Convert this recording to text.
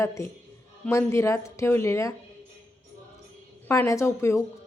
जाते. मंदिरात ठेवलेल्या पाण्याचा उपयोग.